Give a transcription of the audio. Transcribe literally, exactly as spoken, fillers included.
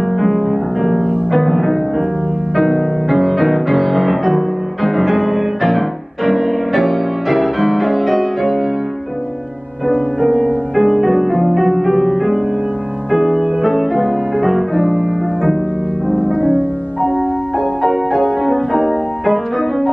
(no speech)